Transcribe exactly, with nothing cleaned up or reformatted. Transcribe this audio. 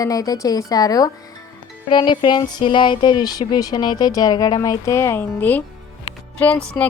అయితే చేశారు. చూడండి ఫ్రెండ్స్, ఇలా అయితే డిస్ట్రిబ్యూషన్ అయితే జరగడం అయితే అయింది ఫ్రెండ్స్. నెక్స్ట్.